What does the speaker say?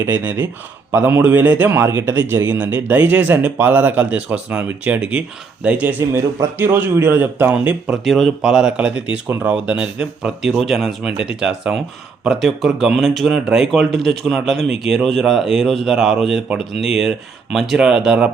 అనేది 13,000 అయితే మార్కెట్ అయితే జరిగిందండి. దయచేసి అండి, పాల రకాలు తీసుకొస్తున్నాను మిర్చియాడికి. దయచేసి మీరు ప్రతిరోజు వీడియోలో చెప్తా ఉండి, ప్రతిరోజు పాల రకాలు అయితే తీసుకొని రావద్దు అనేది అయితే ప్రతిరోజు అనౌన్స్మెంట్ అయితే చేస్తాము. ప్రతి ఒక్కరు గమనించుకుని డ్రై క్వాలిటీలు తెచ్చుకున్నట్లయితే మీకు ఏ రోజు ధర ఆ రోజు అయితే పడుతుంది. ఏ మంచి ధర.